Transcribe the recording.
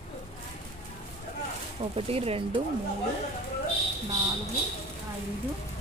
1, 2, 3, 4, 5.